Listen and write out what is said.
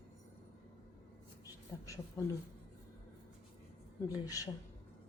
Так, щоб воно більше.